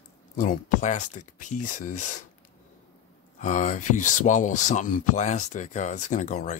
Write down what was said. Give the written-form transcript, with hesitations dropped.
Little plastic pieces. If you swallow something plastic, it's going to go right